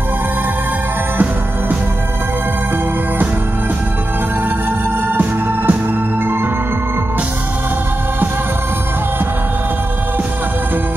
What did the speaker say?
(no speech)